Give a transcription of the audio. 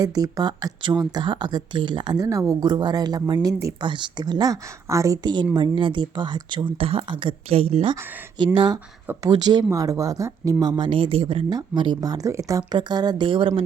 ದೀಪ ಹಚ್ಚುವಂತಹ ಅಗತ್ಯ ಇಲ್ಲ. ಅಂದರೆ ನಾವು ಗುರುವಾರ ಎಲ್ಲ ಮಣ್ಣಿನ ದೀಪ ಹಚ್ತೀವಲ್ಲ, ಆ ರೀತಿ ಏನು ಮಣ್ಣಿನ ದೀಪ ಹಚ್ಚುವಂತಹ ಅಗತ್ಯ ಇಲ್ಲ. ಇನ್ನು ಪೂಜೆ ಮಾಡುವಾಗ ನಿಮ್ಮ ಮನೆ ದೇವರನ್ನು ಮರಿಬಾರ್ದು. ಯಥಾ ಪ್ರಕಾರ ದೇವರ ಮನೆ.